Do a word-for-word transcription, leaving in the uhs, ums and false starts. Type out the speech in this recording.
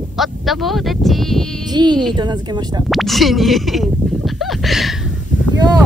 お友達。ジーニーと名付けました。ジーニー。うん。よ。